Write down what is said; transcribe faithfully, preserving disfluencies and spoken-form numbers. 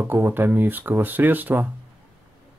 Какого-то амиевского средства.